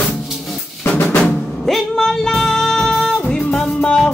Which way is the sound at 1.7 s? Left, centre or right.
Centre.